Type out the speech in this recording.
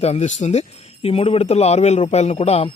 అందిస్తుంది. ఈ 3 విడతల్లో 6,000 రూపాయలను కూడా.